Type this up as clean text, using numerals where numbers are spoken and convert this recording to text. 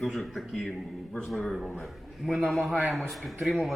Дуже такий важливий момент. Ми намагаємось підтримувати.